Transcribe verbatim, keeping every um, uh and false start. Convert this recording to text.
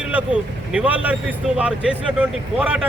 వీరులకు నివాళులర్పిస్తూ వారు చేసినటువంటి పోరాటాన్ని.